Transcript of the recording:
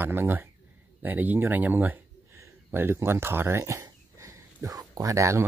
Mọi người. Đây để dính chỗ này nha mọi người. Vậy là được con thỏ rồi đấy. Được, quá đã luôn.